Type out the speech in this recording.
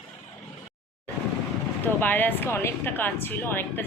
তো বাইরে আজকে অনেকটা কাজ ছিল, অনেকটা।